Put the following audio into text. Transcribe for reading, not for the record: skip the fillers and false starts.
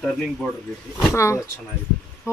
Turning border ರೀತಿ ಬಹಳ ಚೆನ್ನಾಗಿದೆ.